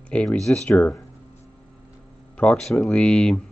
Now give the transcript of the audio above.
A resistor, approximately